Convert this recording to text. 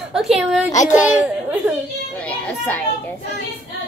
Okay, we'll do that. I'm sorry, guys.